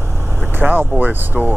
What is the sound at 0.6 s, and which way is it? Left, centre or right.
Speech, right.